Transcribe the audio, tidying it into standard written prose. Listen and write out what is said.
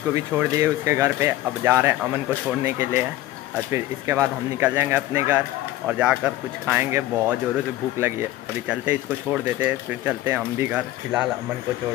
को भी छोड़ दिए उसके घर पे, अब जा रहे हैं अमन को छोड़ने के लिए। और फिर इसके बाद हम निकल जाएंगे अपने घर और जाकर कुछ खाएंगे, बहुत ज़ोरों से भूख लगी है। अभी चलते इसको छोड़ देते हैं, फिर चलते हैं हम भी घर। फिलहाल अमन को छोड़।